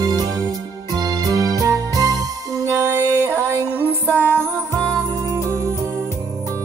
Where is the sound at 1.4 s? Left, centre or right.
Right.